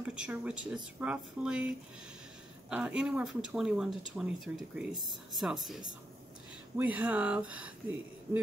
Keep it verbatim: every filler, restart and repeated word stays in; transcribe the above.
Temperature, which is roughly uh, anywhere from twenty-one to twenty-three degrees Celsius. We have the new